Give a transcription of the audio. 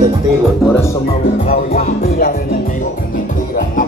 Testigo, por eso me he buscado yo pila de enemigos que me tiran.